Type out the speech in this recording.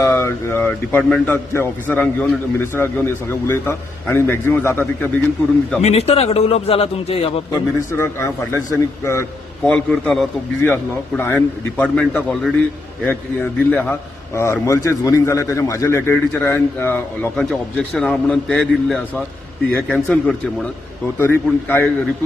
डिपार्टमेंटाचे ऑफिसरांक घेवन, मिनिस्टराक घेवन हे सगळें उलयता आनी मॅक्झिमम जाता तितके बेगीन करून दिता. मिनिस्टरा कडेन उलोवप जाला तुमचे ह्या बाबतीत? मिनिस्टराक हांवें फाटल्या दिसांनी कॉल करतालो, तो बिजी आसलो, पूण हांवें डिपार्टमेंटाक ऑलरेडी हे दिल्ले आहा. हरमलचे झोनींग जालें, तेजे म्हाज्या लेटरीचेर हांवें लोकांचे ऑब्जेक्शन आहा म्हणून ते दिल्ले आसा की हे कॅन्सल करचे म्हणून. सो तरी पूण कांय रिप्लाय.